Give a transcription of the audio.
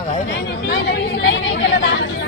नाही, नाही, नाही केलं.